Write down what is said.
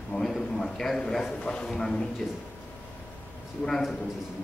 În momentul când marchează, vrea să facă un anumit gest. Cu siguranță toți.